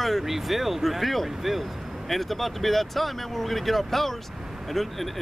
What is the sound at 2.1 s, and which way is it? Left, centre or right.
Speech, centre.